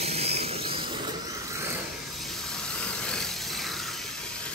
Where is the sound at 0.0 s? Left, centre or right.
Right.